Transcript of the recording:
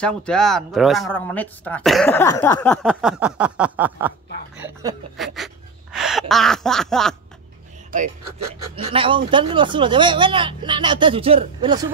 Jam udan, Terus? Kurang 2 menit setengah jam. Nek wong udan ku lesu lho. Kowe nek udan jujur, kowe lesu.